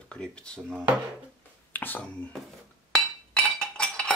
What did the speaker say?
Крепится на саму.